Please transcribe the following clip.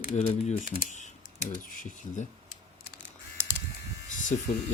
Verebiliyorsunuz. Evet, şu şekilde. 0.